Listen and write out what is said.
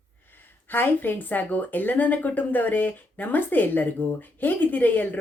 Hi friends ಹಾಗೂ ಎಲ್ಲ ನನ್ನ ಕುಟುಂಬದವರೇ, ನಮಸ್ತೆ ಎಲ್ಲರಿಗೂ. ಹೇಗಿದ್ದೀರಾ ಎಲ್ಲರೂ?